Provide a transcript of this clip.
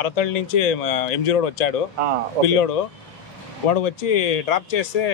అరతళ్ళ నుంచి MG road వచ్చాడు పిల్లోడు. వాడు వచ్చి డ్రాప్ చేస్తే.